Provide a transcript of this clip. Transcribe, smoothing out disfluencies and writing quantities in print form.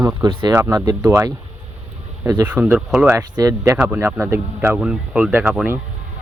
করছে আপনাদের দোয়াই। এই যে সুন্দর ফলও আসছে, দেখাবো নি আপনাদের, ড্রাগন ফল দেখাবো নি।